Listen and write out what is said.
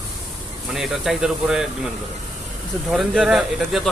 মানে এটা চাহিদার উপরে ডিমান্ড করে। আচ্ছা, ধরেন যারা এটা দিয়ে।